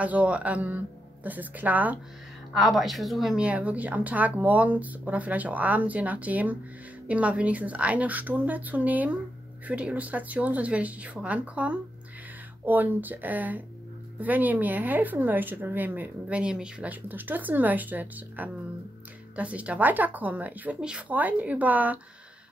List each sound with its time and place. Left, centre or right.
0.0 s a woman's voice: right
2.5 s speech: centre
3.3 s a woman's voice: right
16.3 s speech: centre
16.8 s speech: right